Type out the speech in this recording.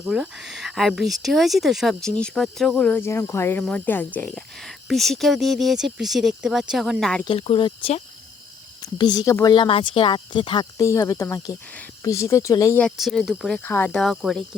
আর বৃষ্টি হয়েছে তো সব জিনিসপত্রগুলো যেন ঘরের মধ্যে এক জায়গায়। পিসিকেও দিয়ে দিয়েছে। পিসি দেখতে পাচ্ছ এখন নারকেল কুড়োচ্ছে। পিসিকে বললাম আজকে রাত্রে থাকতেই হবে তোমাকে। পিসি তো চলেই যাচ্ছিলো দুপুরে খাওয়া দাওয়া করে।